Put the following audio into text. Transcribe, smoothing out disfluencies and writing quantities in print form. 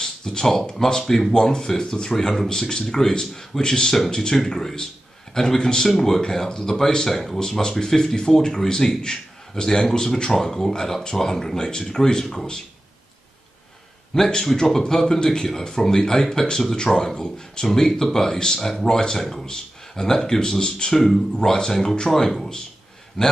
The top must be 1/5 of 360 degrees, which is 72 degrees. And we can soon work out that the base angles must be 54 degrees each, as the angles of a triangle add up to 180 degrees, of course. Next, we drop a perpendicular from the apex of the triangle to meet the base at right angles, and that gives us two right angle triangles. Now